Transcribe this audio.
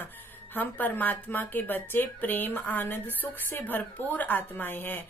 हम परमात्मा के बच्चे प्रेम, आनंद, सुख से भरपूर आत्माएं हैं।